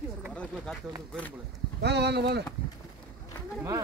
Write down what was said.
வரதுக்குள்ள காற்று வந்து போயிரும் போல. வாங்க வாங்க வாங்க.